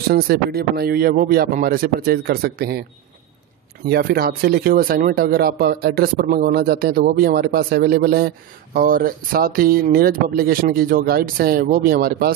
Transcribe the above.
से PDF बनाई हुई है, वो भी आप हमारे से परचेज कर सकते हैं। या फिर हाथ से लिखे हुए असाइनमेंट अगर आप एड्रेस पर मंगवाना चाहते हैं तो वो भी हमारे पास अवेलेबल हैं। और साथ ही नीरज पब्लिकेशन की जो गाइड्स हैं वो भी हमारे पास।